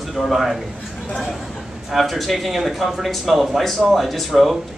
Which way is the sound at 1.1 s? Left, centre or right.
Centre.